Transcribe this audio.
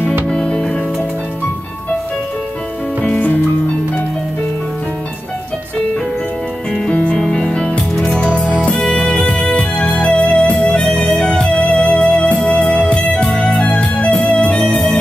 (no speech)